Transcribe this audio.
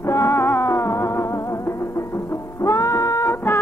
Volta.